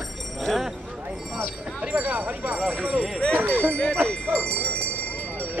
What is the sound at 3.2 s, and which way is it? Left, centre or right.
Speech, left.